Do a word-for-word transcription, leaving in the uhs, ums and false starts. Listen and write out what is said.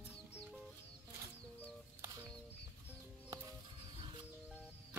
(no speech)